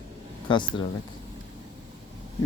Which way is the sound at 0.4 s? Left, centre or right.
Centre.